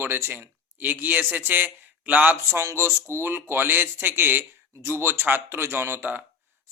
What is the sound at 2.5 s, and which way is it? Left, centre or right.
A man's voice, right.